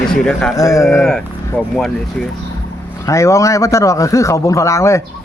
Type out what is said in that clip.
ซื่อๆนะครับ เออ บ่ม่วนซื่อ ให้ว่าไงว่าตะดอกก็คือเขาบนเขาลางเลย